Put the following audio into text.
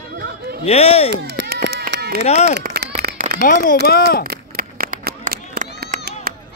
Bien. Gerard. Vamos, va.